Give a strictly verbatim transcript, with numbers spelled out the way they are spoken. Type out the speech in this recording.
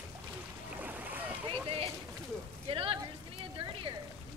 David, get up, you're just gonna get dirtier.